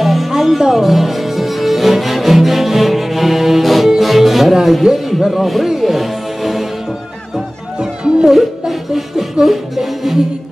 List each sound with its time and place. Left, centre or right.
0.0 s music: centre
5.2 s speech: centre
5.7 s music: centre
7.8 s music: centre
8.3 s music: centre